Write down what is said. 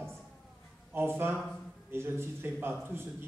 Enfin, et je ne citerai pas tout ce qui